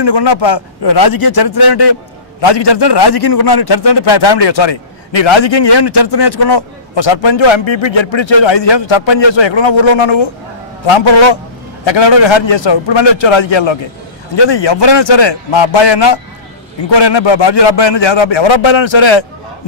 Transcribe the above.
నీకున్న రాజకీయ చరిత్ర ఏమిటి? రాజకీయ చరిత్ర అంటే రాజకీయం నీకున్న చరిత్ర అంటే ఫ్యామిలీ, సారీ, నీ రాజకీయంగా ఏమి చరిత్ర నేర్చుకున్నావు? ఓ సర్పంచ్, ఎంపీపీ, జడ్పీటీ చేసావు, 5 చేసావు, సర్పంచ్ చేసావు, ఎక్కడున్నా ఊర్లో ఉన్నావు నువ్వు, రాంపురంలో ఎక్కడెక్కడో విహారం చేస్తావు, ఇప్పుడు మళ్ళీ వచ్చావు రాజకీయాల్లోకి. అంచేత ఎవరైనా సరే, మా అబ్బాయి అయినా ఇంకోరైనా, బాబుజీ అబ్బాయి అయినా, జనతా అబ్బాయి, ఎవరి అబ్బాయి అయినా సరే.